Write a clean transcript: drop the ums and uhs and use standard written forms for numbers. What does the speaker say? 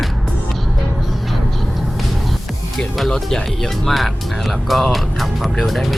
สังเกตว่ารถใหญ่เยอะมากนะแล้วก็ทำความเร็วได้ไม่